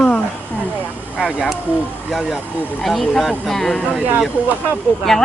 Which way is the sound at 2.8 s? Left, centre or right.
Centre.